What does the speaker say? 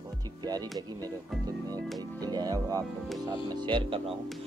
बहुत ही प्यारी लगी मेरे को, तो मैं खरीद के ले आया और आप लोगों के साथ मैं शेयर कर रहा हूँ।